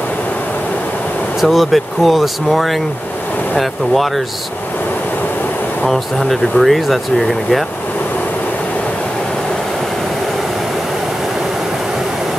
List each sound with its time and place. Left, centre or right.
1.4 s speech: centre
5.9 s speech: centre